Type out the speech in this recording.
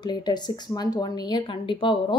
Later 6 month 1 year கண்டிப்பாக வரும்.